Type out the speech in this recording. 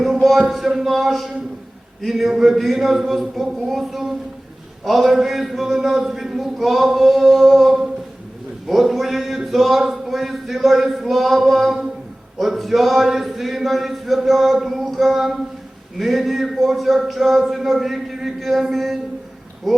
Винуватцям нашим, і не введи нас во спокусу, але визволи нас від лукавого, бо Твоє є царство і сила, і слава, Отця і Сина, і Святого Духа, нині і повсякчас, і на віки віки. Амінь.